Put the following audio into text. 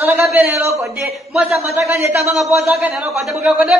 Saraka bene loko de. Mwasi amataka nyeta manga po azaka na eloko te. Bokeko nde.